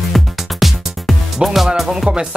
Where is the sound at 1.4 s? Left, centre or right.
Centre.